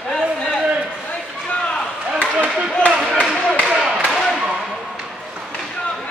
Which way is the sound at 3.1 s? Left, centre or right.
Centre.